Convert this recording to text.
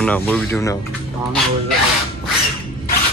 No, what do we do now? I don't know.